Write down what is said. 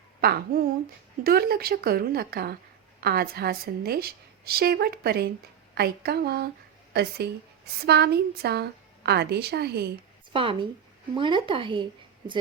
पाहून दुर्लक्ष करू नका. आज हा संदेश शेवटपर्यंत ऐकावा असे स्वामींचा आदेश आहे. स्वामी म्हणत आहे.